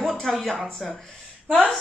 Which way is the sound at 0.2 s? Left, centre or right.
Centre.